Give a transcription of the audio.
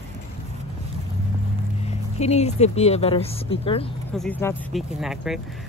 He needs to be a better speaker because he's not speaking that great.